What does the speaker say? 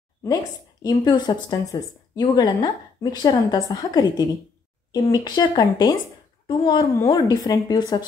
Next, impure substances. ಇವುಗಳನ್ನು mixer ಅಂತ ಸಹ ಕರಿತೀವಿ. A mixture contains two or more different pure.